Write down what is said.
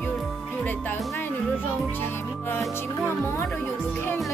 Yus daim tawv nqaij nws zoo zoo, tsis muaj mob rau yus tus kheej.